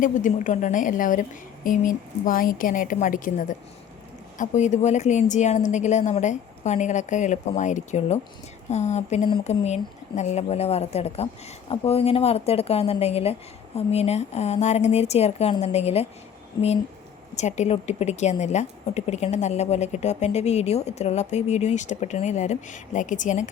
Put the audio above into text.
ബുദ്ധിമുട്ടുകൊണ്ടാണ് എല്ലാവരും ഈ മീൻ വാങ്ങിക്കാനായിട്ട് മടിക്കുന്നത്. അപ്പോൾ ഇതുപോലെ ക്ലീൻ ചെയ്യുകയാണെന്നുണ്ടെങ്കിൽ നമ്മുടെ പണികളൊക്കെ എളുപ്പമായിരിക്കുള്ളൂ. പിന്നെ നമുക്ക് മീൻ നല്ലപോലെ വറുത്തെടുക്കാം. അപ്പോൾ ഇങ്ങനെ വറുത്തെടുക്കുകയാണെന്നുണ്ടെങ്കിൽ മീൻ നാരങ്ങനീര് ചേർക്കുകയാണെന്നുണ്ടെങ്കിൽ മീൻ ചട്ടിയിൽ ഒട്ടിപ്പിടിക്കുകയെന്നില്ല, ഒട്ടിപ്പിടിക്കാണ്ട് നല്ലപോലെ കിട്ടും. അപ്പോൾ എന്റെ വീഡിയോ ഇത്രയുള്ളൂ. അപ്പോൾ ഈ വീഡിയോ ഇഷ്ടപ്പെട്ടിട്ടുണ്ടെങ്കിൽ എല്ലാവരും ലൈക്ക് ചെയ്യാനും.